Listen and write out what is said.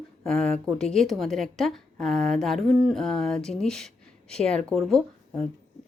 কোর্টে গিয়ে তোমাদের একটা দারুণ জিনিস শেয়ার করব।